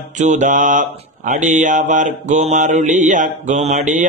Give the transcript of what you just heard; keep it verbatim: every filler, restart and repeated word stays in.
அச்சுதா அடியவர்க்கும் அருளியக்கும் அடிய.